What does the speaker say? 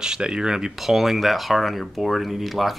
That you're going to be pulling that hard on your board and you need locking.